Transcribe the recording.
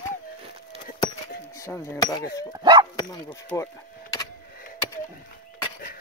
The sun's in a bugger spot, mongrel spot.